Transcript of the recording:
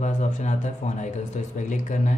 पास option आता है phone icons, तो इस पर क्लिक करना है।